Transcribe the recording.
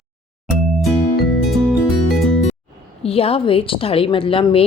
या veg थाळीमधला main.